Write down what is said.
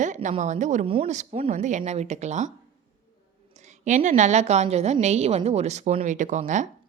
நம்ம வந்து ஒரு 3 ஸ்பூன் வந்து எண்ணெய் விட்டுக்கலாம். எண்ணெய் நல்லா காஞ்சதும் நெய் வந்து 1 ஸ்பூன் விட்டுக்கோங்க.